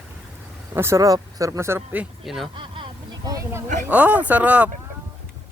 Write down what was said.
Ang sarap. Sarap na sarap eh. You know. Oh, sarap.